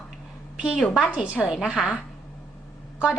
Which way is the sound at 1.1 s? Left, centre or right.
Centre.